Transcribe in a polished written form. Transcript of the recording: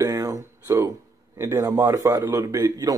Down. So, and then I modified a little bit. You don't